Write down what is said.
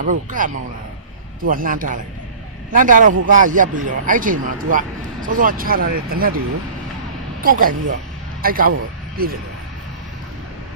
ဘက်ကိုကတ်မောင်းလာတော့ သူကလှမ်းတားလိုက် လှမ်းတားတော့ ဟိုကားရပ်ပြီးတော့ အဲ့ချိန်မှာ သူကစောစောချထားတဲ့တနက်တွေကိုကောက်ကင်ပြီးတော့ အဲ့ကားပေါ်ပြေးတယ်။